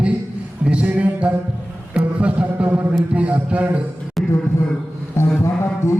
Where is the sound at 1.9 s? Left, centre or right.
Centre.